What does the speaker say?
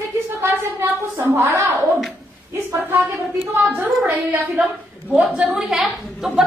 किस प्रकार से अपने आप को संभाला और इस प्रथा के प्रति, तो आप जरूर बनाइए यह फिल्म, बहुत जरूरी है। तो।